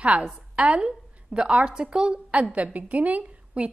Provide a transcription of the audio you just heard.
Has al, the article at the beginning. We